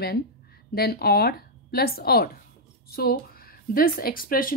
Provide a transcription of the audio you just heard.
Then odd plus odd. So this expression.